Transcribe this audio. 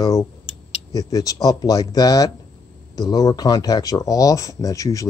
So if it's up like that, the lower contacts are off, and that's usually